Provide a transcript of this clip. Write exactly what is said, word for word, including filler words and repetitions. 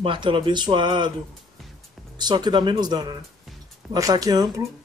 Martelo Abençoado, só que dá menos dano, né? O ataque amplo.